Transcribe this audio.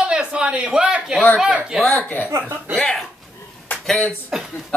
This, honey. Work it, work it. Work it. Yeah. Kids.